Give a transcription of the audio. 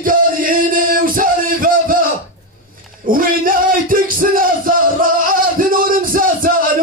Gan yini usari fafa. Winna iteksen aẓarraɛat ur msasan.